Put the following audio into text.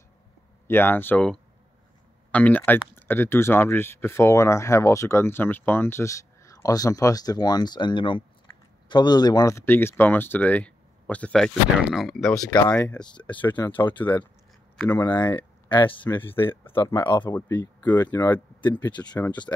Yeah, so I mean, I did do some outreach before, and I have also gotten some responses, also some positive ones. And, you know, probably one of the biggest bummers today was the fact that, you know, there was a guy, a surgeon I talked to, that, you know, when I asked him if they thought my offer would be good, you know, I didn't pitch it to him, I just